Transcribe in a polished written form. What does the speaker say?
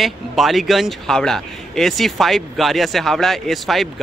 Ballygunge Howrah, AC 5 Garia से Howrah, S5।